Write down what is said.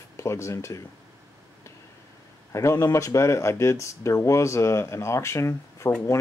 plugs into. I don't know much about it. There was an auction for one